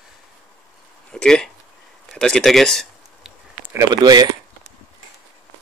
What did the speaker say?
Oke, ke atas kita guys. Udah dapat dua ya.